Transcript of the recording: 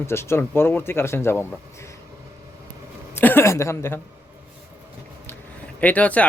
চলুন পরবর্তী কালেকশন যাবো আমরা। দেখান দেখান, এটা হচ্ছে।